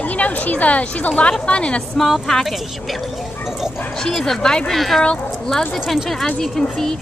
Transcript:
You know, she's a lot of fun in a small package. She is a vibrant girl, loves attention, as you can see.